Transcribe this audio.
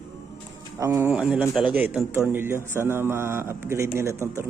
Ang ano lang talaga itong tornilyo. Sana ma-upgrade nila itong tornilyo.